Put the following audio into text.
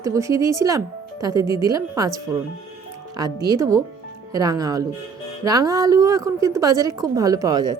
বসিয়ে দিয়েছিলাম, তাতে দিয়ে দিলাম 5 ফোড়ন, আর দিয়ে দেবো রাঙা আলু। রাঙা আলুও এখন কিন্তু বাজারে খুব ভালো পাওয়া যাচ্ছে।